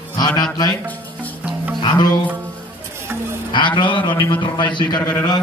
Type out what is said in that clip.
नाचलाई हाम्रो आग्रह र निमन्त्रणलाई स्वीकार गरेर।